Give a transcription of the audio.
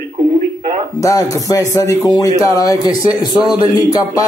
Comunità. Dai, festa di comunità, che sono degli incapaci.